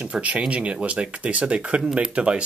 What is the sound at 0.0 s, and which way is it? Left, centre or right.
Speech, right.